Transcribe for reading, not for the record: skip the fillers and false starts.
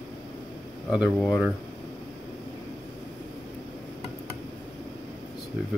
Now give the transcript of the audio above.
Other water. See if